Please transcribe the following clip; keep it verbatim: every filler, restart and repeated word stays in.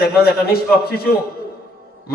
দেখলাম একটা নিষ্পাপ শিশু।